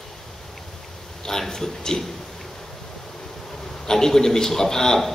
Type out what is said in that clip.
การฝึกจิต การที่คุณจะมีสุขภาพ